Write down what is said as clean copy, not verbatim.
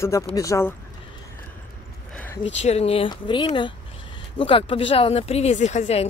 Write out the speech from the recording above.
Туда побежала. Вечернее время. Ну как, побежала на привязи, хозяин.